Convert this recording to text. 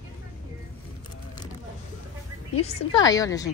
E vai, olha, gente.